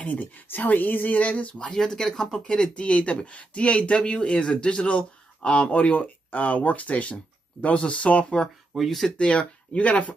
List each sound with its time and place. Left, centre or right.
0.1 s speech: left
1.7 s speech: centre; by 8.4 s left
8.7 s speech: centre
9.1 s speech: left